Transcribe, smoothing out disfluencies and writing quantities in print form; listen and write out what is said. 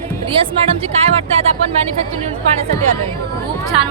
Yes मॅडमजी, काय वाटतं, आज आपण मॅन्युफॅक्चरिंग युनिट पाहण्यासाठी आलोय? खूप छान.